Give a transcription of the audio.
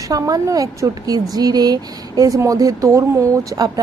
সামান্য এক চুটকি জিরে, এর মধ্যে তরমুজ, আপনার।